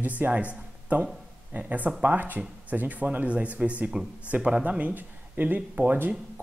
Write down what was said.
Prejudiciais. Então, essa parte, se a gente for analisar esse versículo separadamente, ele pode